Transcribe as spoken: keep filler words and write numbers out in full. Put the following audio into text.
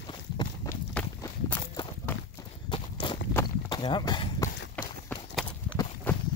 Yep.